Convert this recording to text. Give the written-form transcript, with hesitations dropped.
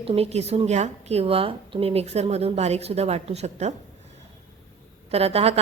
तुम्ही किसून घ्या किंवा तुम्ही मिक्सरमधून बारीकसुद्धा वाटू शकता. तर आता हा